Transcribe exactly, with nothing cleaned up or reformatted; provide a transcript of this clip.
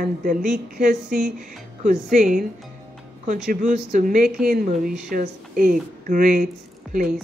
And delicacy cuisine contributes to making Mauritius a great place.